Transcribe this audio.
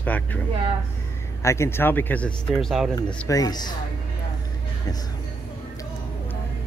Spectrum. Yes. I can tell because it stares out into space. That's right, yes. Yes.